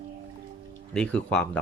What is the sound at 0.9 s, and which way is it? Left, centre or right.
Speech, centre.